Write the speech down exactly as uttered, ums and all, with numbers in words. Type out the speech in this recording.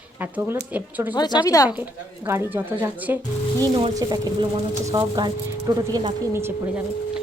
এতগুলো ছোটো ছোটো প্লাস্টিক প্যাকেট, গাড়ি যত যাচ্ছে কি নড়ছে প্যাকেটগুলো, মনে হচ্ছে সব গাড়ি টোটো থেকে লাফিয়ে নিচে পড়ে যাবে।